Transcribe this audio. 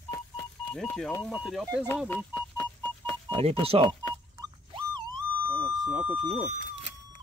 Gente, é um material pesado, hein? Olha aí, pessoal. O sinal continua.